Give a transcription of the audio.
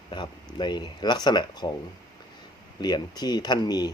นะครับในลักษณะของ เหรียญที่ท่านมี